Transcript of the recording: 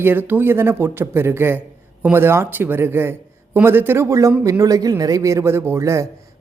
பெயர் தூயதென போற்றப் பெறுக. உமது ஆட்சி வருக. உமது திருவுள்ளம் விண்ணுலகில் நிறைவேறுவது போல.